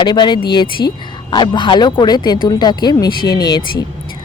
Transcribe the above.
বারে বারে দিয়েছি আর ভালো করে তেঁতুলটাকে মিশিয়ে নিয়েছি।